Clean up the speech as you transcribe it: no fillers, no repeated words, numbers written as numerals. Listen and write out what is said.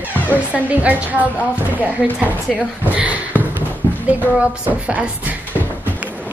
We're sending our child off to get her tattoo. They grow up so fast.